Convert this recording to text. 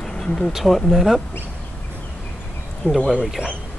And we'll tighten that up, and away we go.